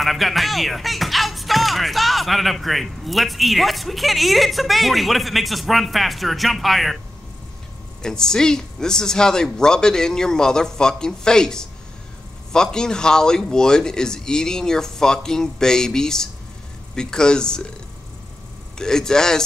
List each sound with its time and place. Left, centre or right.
0.0 s speech: centre
8.0 s speech: centre
18.8 s speech: centre